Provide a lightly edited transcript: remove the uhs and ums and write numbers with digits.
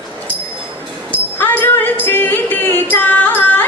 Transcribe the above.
അരുൾ ചെയ്തിതാ.